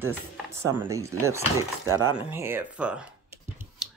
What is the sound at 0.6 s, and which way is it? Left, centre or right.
Speech, centre.